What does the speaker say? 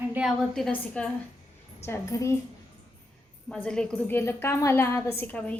भांडे आवरते रसिकाच्या घरी. माझं लेकरू गेलं कामाला. रसिकाबाई.